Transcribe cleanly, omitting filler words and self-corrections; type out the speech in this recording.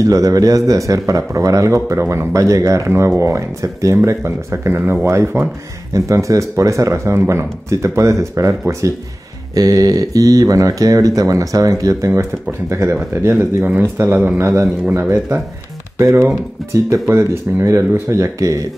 Lo deberías de hacer para probar algo, pero bueno, va a llegar nuevo en septiembre cuando saquen el nuevo iPhone. Entonces, por esa razón, bueno, si te puedes esperar, pues sí. Y bueno, aquí ahorita, bueno, saben que yo tengo este porcentaje de batería. Les digo, no he instalado nada, ninguna beta, pero sí te puede disminuir el uso, ya que